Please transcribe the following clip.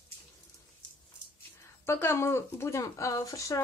Пока мы будем фаршировать.